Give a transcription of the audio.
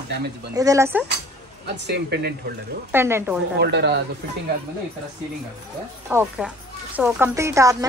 Damage ಬಂದು. ಇದೆಲ್ಲ sir? ಅದು same pendant holder. Pendant holder. Holder ಅದು ಫಿಟ್ಟಿಂಗ್ ಆದ್ಮೇಲೆ ಈ ತರ ಸೀಲಿಂಗ್ ಆಗುತ್ತೆ. Okay, so complete ಆದ್ಮೇಲೆ.